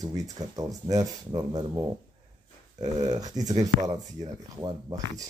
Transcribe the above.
8 14 9. Normalement خديت غير الفرنسيين الاخوان، ما خديتش.